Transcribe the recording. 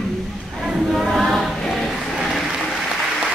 And the rocket's red.